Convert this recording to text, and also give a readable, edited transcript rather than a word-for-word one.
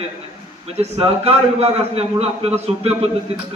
येत नाही. म्हणजे सहकार विभाग असल्यामुळं आपल्याला सोप्या पद्धतीनं.